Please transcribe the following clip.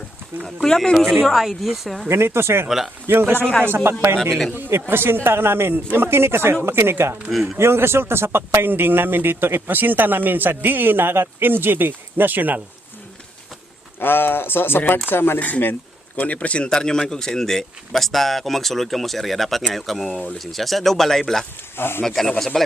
Kuya, may we see your ID, sir? Ganito, sir. Wala. Yung resulta sa fact-finding, ipresentar namin. Makinig ka, sir. Makinig ka. Yung resulta sa fact-finding namin dito, ipresenta namin sa DENR at MGB National. Sa part sa management, kung ipresentar nyo man kung sa hindi, basta kung magsulod kamo sa area, dapat ngayo kamo lisensya. Sa daw balay bala, mag-ano ka sa balay.